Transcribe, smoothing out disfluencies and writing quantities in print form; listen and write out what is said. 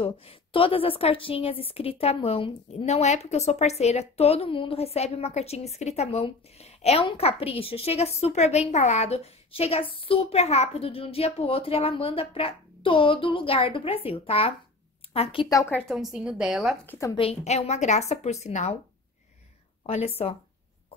Todas as cartinhas escritas à mão. Não é porque eu sou parceira, todo mundo recebe uma cartinha escrita à mão. É um capricho, chega super bem embalado, chega super rápido de um dia pro outro e ela manda pra todo lugar do Brasil, tá? Aqui tá o cartãozinho dela, que também é uma graça, por sinal. Olha só.